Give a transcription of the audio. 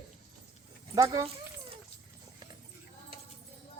दाखव.